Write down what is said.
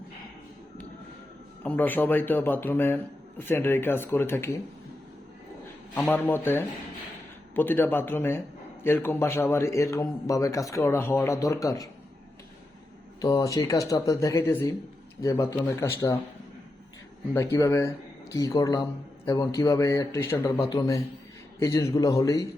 আমরা সবাই তো বাথরুমে স্যানিটারি কাজ করে থাকি। আমার মতে প্রতিটা বাথরুমে এরকম বাসা বাড়ি এরকমভাবে কাজ করা হওয়াটা দরকার। তো সেই কাজটা আপনাদের দেখাইতেছি যে বাথরুমের কাজটা আমরা কিভাবে কি করলাম এবং কিভাবে একটা স্ট্যান্ডার্ড বাথরুমে এই জিনিসগুলো হলেই।